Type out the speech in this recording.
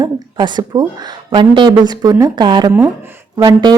పసుపు, 1 table spoon కారము, 1